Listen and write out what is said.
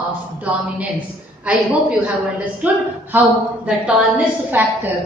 Of dominance. I hope you have understood how the tallness factor.